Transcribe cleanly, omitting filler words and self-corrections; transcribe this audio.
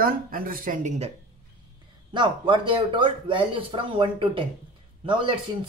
On understanding that. Now what they have told, values from 1 to 10. Now let's